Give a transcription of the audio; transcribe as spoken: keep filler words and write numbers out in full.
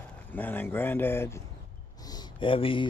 Nana and Granddad, Evie.